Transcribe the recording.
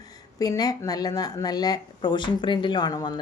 പിന്നെ നല്ല നല്ല പ്രോഷൻ പ്രിൻറ്റിലുമാണ്.